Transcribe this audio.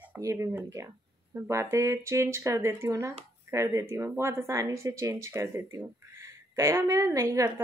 ये भी मिल गया। मैं बातें चेंज कर देती हूँ ना, कर देती हूँ मैं बहुत आसानी से चेंज कर देती हूँ। कई बार मेरा नहीं करता।